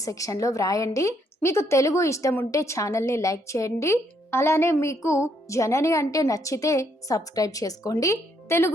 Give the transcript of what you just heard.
సెక్షన్లో వ్రాయండి. మీకు తెలుగు ఇష్టం ఉంటే ఛానల్ని లైక్ చేయండి. అలానే మీకు జనని అంటే నచ్చితే సబ్స్క్రైబ్ చేసుకోండి. తెలుగు.